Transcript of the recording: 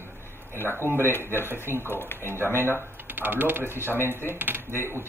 En la cumbre del G5 en Yamena habló precisamente de